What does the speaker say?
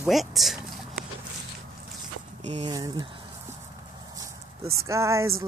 Wet, and the sky's